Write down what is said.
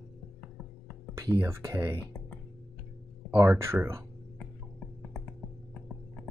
P of k are true.